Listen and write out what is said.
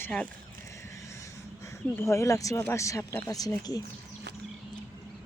শাক। ভয়ও লাগছে বাবা, সাপটা পাচ্ছে নাকি।